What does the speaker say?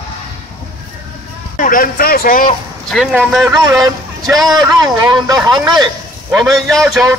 路人招手，请我们的路人加入我们的行列。我们要求。